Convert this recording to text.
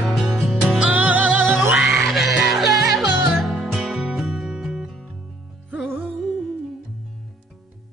Oh, I'm a lonely boy. Ooh.